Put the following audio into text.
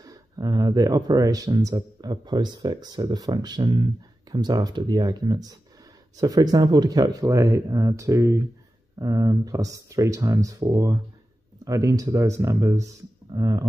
The operations are postfixed, so the function comes after the arguments. So for example, to calculate 2 plus 3 times 4, I'd enter those numbers.